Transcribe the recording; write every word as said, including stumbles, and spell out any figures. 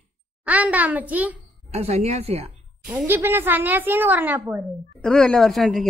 ആ എന്താ അമ്മച്ചി? അത് സന്യാസിയാ. എങ്കി പിന്നെ സന്യാസി എന്ന് പറഞ്ഞാ പോരെ? ഇറുവല്ല വർഷമായിട്ടിരിക്കും.